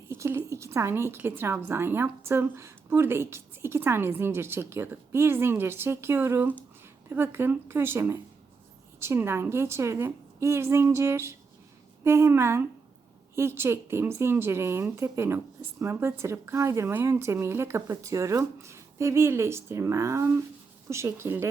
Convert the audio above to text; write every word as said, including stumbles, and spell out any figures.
İkili, iki tane ikili trabzan yaptım. Burada iki, iki tane zincir çekiyorduk. Bir zincir çekiyorum ve bakın köşemi içinden geçirdim. Bir zincir ve hemen ilk çektiğim zincirin tepe noktasına batırıp kaydırma yöntemiyle kapatıyorum ve birleştirmem bu şekilde.